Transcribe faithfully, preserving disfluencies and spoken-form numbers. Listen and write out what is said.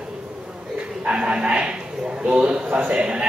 ตามทันไหม ดู concept มันนะ